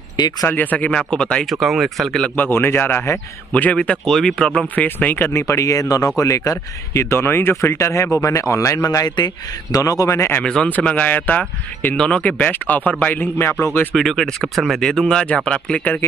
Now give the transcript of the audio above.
एक साल, जैसा कि मैं आपको बता ही चुका हूँ, एक साल के लगभग होने जा रहा है। मुझे अभी तक कोई भी प्रॉब्लम फेस नहीं करनी पड़ी है इन दोनों को लेकर। ये दोनों ही जो फिल्टर हैं वो मैंने ऑनलाइन मंगाए थे, दोनों को मैंने अमेज़न से मंगाया था। इन दोनों के best offer by link मैं आप लोगों को इस वीडियो के डिस्क्रिप्शन में दे दूंगा, जहां पर आप क्लिक करके।